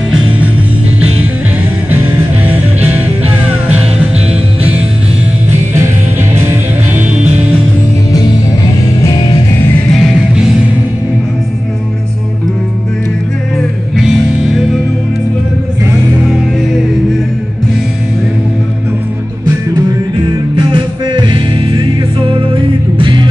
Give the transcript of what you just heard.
Pasos logra sorprender, pero el lunes vuelves a caer, remojando tu pelo en el café. Sigue solo y tu vida.